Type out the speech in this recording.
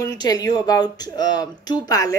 I'm going to tell you about two palettes.